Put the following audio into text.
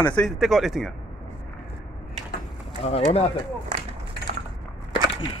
So take out the thing here. Alright, what me I say?